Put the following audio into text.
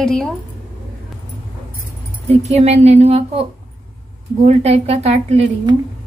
रही हूँ। देखिए मैं नेनुआ को गोल टाइप का काट ले रही हूँ।